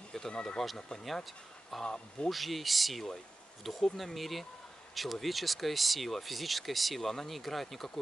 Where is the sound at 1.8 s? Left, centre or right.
Left.